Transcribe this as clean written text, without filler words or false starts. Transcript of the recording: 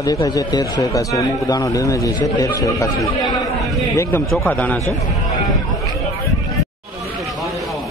દેખાય છે 1381. અમુક દાણો ડેમેજ છે. 1381, એકદમ ચોખ્ખા દાણા છે.